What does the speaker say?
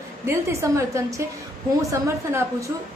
દિલથી સમર્થન છે. હું સમર્થન આપું છું.